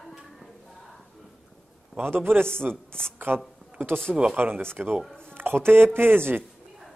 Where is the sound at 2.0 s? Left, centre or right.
Right.